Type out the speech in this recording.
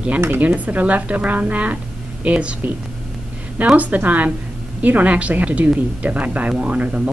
Again, the units that are left over on that is feet. Now, most of the time, you don't actually have to do the divide by 1 or the